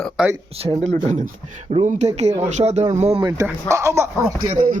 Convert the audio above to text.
এই স্যান্ডেল উঠে নেন। রুম থেকে অসাধারণ মোমেন্ট।